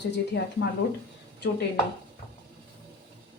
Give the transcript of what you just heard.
છે, જેથી હાથમાં લોટ ચોટે નહીં.